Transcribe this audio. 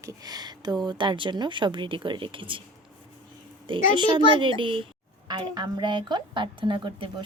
কি। তো তার জন্য সব রেডি করে রেখেছি। তো এই যে সন্ধ্যা রেডি। আর আমরা এখন প্রার্থনা করতে বসে।